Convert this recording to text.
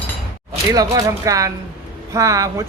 ตอนนี้เราก็ทำการผ่าหัว